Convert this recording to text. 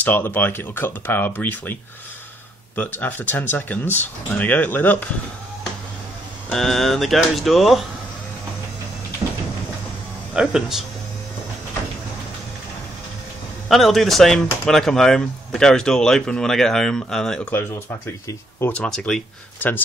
Start the bike, it'll cut the power briefly, but after 10 seconds, there we go, it lit up, and the garage door opens. And it'll do the same when I come home. The garage door will open when I get home, and then it'll close automatically 10